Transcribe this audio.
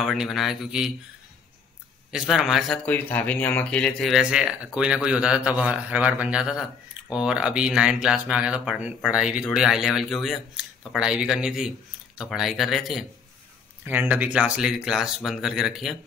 नहीं बनाया क्योंकि इस बार हमारे साथ कोई था भी नहीं, हम अकेले थे। वैसे कोई ना कोई होता था तब हर बार बन जाता था। और अभी 9th class में आ गया तो पढ़ाई भी थोड़ी हाई लेवल की हो गई है, तो पढ़ाई भी करनी थी तो पढ़ाई कर रहे थे। एंड अभी क्लास बंद करके रखी है।